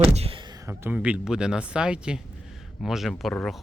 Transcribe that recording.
Автомобіль буде на сайті. Можемо прорахувати.